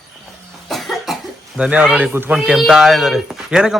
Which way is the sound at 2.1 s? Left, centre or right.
Right.